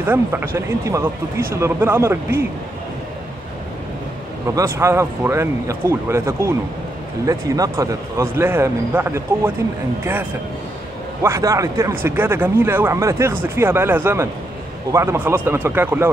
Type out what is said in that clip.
ذنب عشان انت ما غطيتيش اللي ربنا أمرك بيه. ربنا سبحانه وتعالى في القرآن يقول: ولا تكونوا التي نقضت غزلها من بعد قوة أنكاثا. واحدة قعدت تعمل سجادة جميلة قوي، عمالة تغزل فيها بقى لها زمن، وبعد ما خلصت قامت فكها كلها.